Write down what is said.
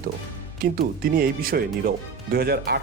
কিন্তু তিনি এই বিষয়ে নীরব। 2008।